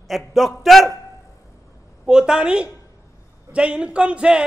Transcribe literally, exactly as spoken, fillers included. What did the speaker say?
એક ડોક્ટર પોતાની જે ઇન્કમ છે.